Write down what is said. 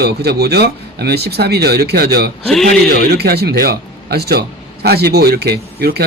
그죠? 뭐죠? 아니면 13이죠. 이렇게 하죠. 18이죠. 이렇게 하시면 돼요. 아시죠? 45 이렇게.